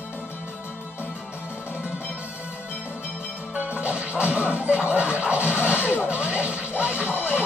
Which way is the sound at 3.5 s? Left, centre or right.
Right.